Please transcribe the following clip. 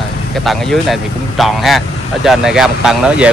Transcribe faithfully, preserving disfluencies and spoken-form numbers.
Cái tầng ở dưới này thì cũng tròn ha. Ở trên này ra một tầng nữa về.